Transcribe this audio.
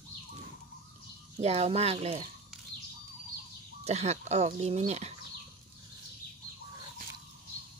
ยาวมากเลย จะหักออกดีไหมเนี่ย